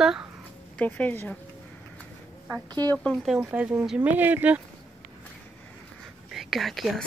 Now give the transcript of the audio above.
Tem feijão. Aqui eu plantei um pezinho de milho. Vou pegar aqui as